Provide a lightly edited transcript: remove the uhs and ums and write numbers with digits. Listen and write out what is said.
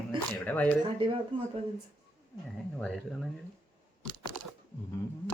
എവിടെ വയറ്? അടിഭാഗത്ത് മാത്രം. വയറ് കാണാൻ.